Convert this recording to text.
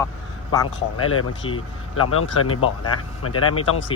วางของได้เลยบางทีเราไม่ต้อง turn ในเบาะนะ มันจะได้ไม่ต้องเสีย